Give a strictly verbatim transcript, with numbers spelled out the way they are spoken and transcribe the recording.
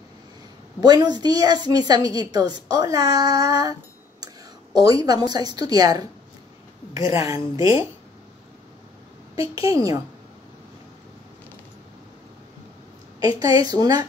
Buenos días, mis amiguitos. Hola. Hoy vamos a estudiar grande, pequeño. Esta es una